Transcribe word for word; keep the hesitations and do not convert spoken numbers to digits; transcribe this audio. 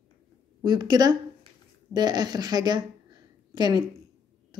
وبكده ده آخر حاجة كانت.